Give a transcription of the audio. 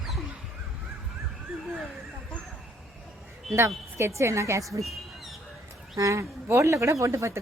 இந்தா ஸ்கெட்ச் வேணா கேட்ச் பிடி. ஆ, போர்டில் கூட போட்டு பார்த்து.